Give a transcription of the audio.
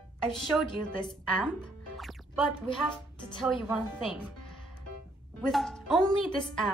I showed you this amp, but we have to tell you one thing. With only this amp,